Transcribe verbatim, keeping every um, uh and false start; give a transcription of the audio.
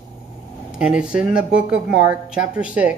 And it's in the book of Mark, chapter six.